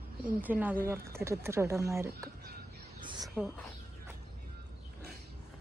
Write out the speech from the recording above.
Engine அதுகள் திருத்துற இடமா இருக்குது. ஸோ.